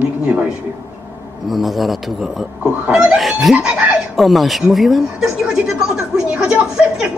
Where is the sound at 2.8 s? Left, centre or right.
Centre.